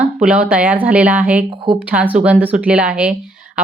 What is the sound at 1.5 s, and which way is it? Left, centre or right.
Speech, centre.